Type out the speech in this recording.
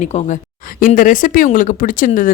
பண்ணிக்கோங்க. இந்த ரெசிபி உங்களுக்கு பிடிச்சிருந்தது.